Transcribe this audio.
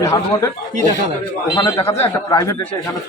হাটমাঠে কি দেখা যায়? ওখানে দেখা যায় একটা প্রাইভেট এসে এখানে।